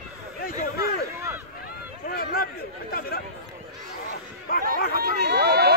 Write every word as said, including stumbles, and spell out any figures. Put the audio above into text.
¡Ey, solo rápido! Ahí está, mira. ¡Baja, baja, Tony!